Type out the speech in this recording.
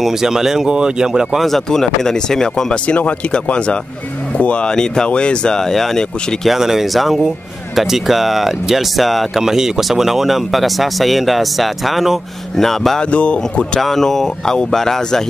Zungumzia malengo, jambo la kwanza tu napenda niseme ya kwamba sina uhakika kwanza kuwa nitaweza yani kushirikiana na wenzangu katika jalsa kama hii, kwa sababu naona mpaka sasa yenda saa 5 na bado mkutano au baraza.